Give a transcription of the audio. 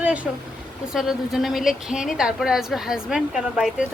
এসো। তো চলো দুজনে মিলে খেয়ে নিই, তারপরে আসবে হাজব্যান্ড, কারণ বাড়িতে।